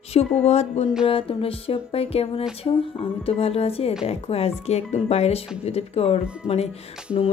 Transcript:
সুপ্রভাত বন্ধুরা, তোমরা সবাই কেমন আছো? আমি তো ভালো আছি। দেখো আজকে একদম বাইরে সূর্যদেবকে মানে।